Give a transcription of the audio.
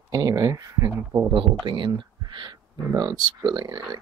Anyway, I'm gonna pour the whole thing in without spilling anything.